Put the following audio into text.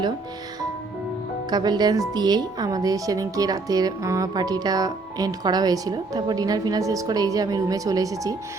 কাপল dance দিয়েই আমাদের সেদিনকে রাতের পার্টিটা এন্ড করা হয়েছিল। তারপর ডিনার ফিনার শেষ করে এই যে আমি রুমে চলে এসেছি।